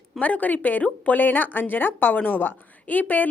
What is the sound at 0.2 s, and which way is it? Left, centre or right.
A woman's voice, left.